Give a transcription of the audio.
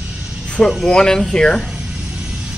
Put one in here.